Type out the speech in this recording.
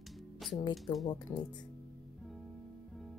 to make the work neat.